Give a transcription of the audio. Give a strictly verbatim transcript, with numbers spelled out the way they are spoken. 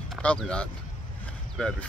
Probably not. That'd be